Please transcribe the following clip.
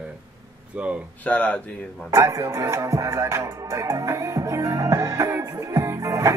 So shout out Genius, my I feel good sometimes I don't. Hey.